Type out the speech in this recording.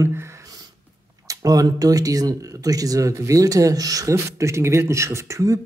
Und durch diese gewählte Schrift, durch den gewählten Schrifttyp.